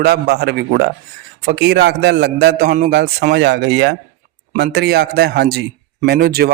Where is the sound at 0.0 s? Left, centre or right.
Right.